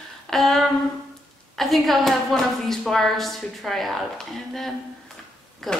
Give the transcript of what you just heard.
I think I'll have one of these bars to try out and then go.